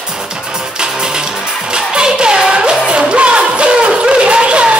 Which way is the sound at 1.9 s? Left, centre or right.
Right.